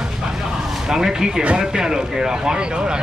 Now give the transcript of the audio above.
人咧起价，我咧拼落价啦，欢喜就好啦。